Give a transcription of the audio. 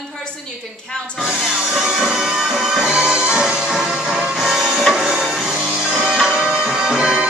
Person you can count on now.